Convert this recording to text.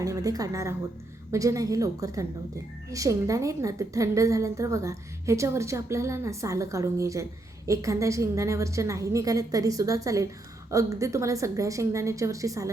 पाण्यामध्ये काढणार आहोत, म्हणजे ना हे लवकर थंड होते. हे शेंगदाणे आहेत ना, ते थंड झाल्यानंतर बघा ह्याच्यावरचे आपल्याला ना सालं काढून घ्यायचे आहेत. एखाद्या शेंगदाण्यावरचे नाही निघाले तरीसुद्धा चालेल, अगदी तुम्हाला सगळ्या शेंगदाण्याच्या वरची सालं.